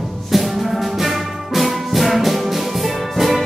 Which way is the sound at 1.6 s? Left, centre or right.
Centre.